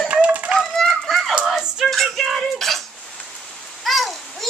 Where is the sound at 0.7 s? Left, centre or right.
Centre.